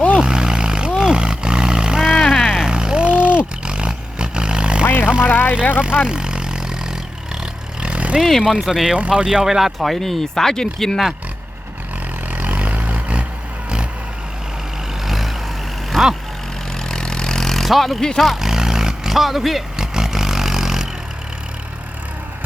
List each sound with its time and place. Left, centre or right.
0.2 s a sound: centre
0.9 s roar: centre
2.2 s vehicle: centre
5.3 s vehicle: left
6.1 s vehicle: centre
7.8 s vehicle: right
8.4 s speech: centre
9.0 s speech: right
9.7 s speech: centre
12.3 s vehicle: right
15.0 s vehicle: centre
15.9 s vehicle: centre
17.7 s speech: centre
18.2 s vehicle: centre